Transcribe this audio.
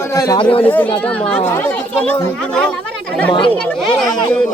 Sir ఏమని చెప్పిందట మా.